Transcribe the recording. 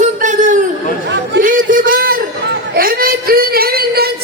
Itibar emeklinin evinden.